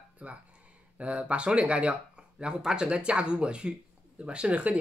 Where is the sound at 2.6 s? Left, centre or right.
Centre.